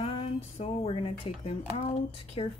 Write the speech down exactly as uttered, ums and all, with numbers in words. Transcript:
So we're gonna take them out carefully.